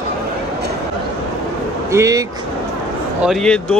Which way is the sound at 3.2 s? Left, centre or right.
Centre.